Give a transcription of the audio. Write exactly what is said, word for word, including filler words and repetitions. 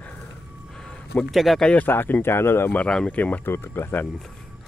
Magtiyaga kayo sa aking channel, marami kayong matutuklasan.